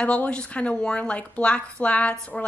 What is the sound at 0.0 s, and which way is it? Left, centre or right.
A woman's voice, left.